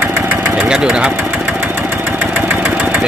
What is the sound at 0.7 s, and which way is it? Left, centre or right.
Speech, centre.